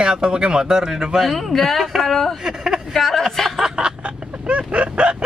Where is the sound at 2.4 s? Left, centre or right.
Centre.